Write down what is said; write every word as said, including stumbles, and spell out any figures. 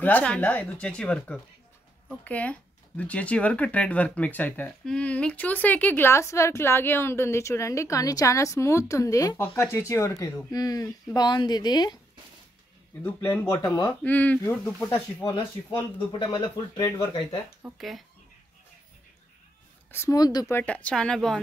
Glass ಇಲ್ಲ, ಇದು ಚೇಚಿ work. Okay. ಇದು ಚೇಚಿ work, thread work mix ಐತೆ. మీకు చూసేకి గ్లాస్ వర్క్ లాగే ఉంటుంది చూడండి, కానీ చాలా స్మూత్ ఉంది. పక్కా చేచి వర్క్ ಇದು. బాగుంది ఇది. ಇದು plain bottom, pure dupatta chiffon, chiffon dupatta ಮೇಲೆ full thread work ಐತೆ. ఓకే, స్మూత్ దుపట్టా చాలా బాగుంది.